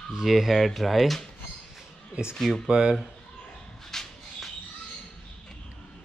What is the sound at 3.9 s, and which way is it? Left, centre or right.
Shuffle, centre.